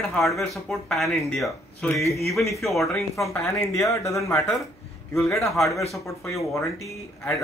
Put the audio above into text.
Hardware support pan India. So even if you're ordering from pan India, it doesn't matter. You will get a hardware support for your warranty.